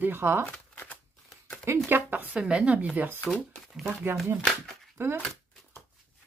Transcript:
Des rats. Une carte par semaine, un biverso. On va regarder un petit peu.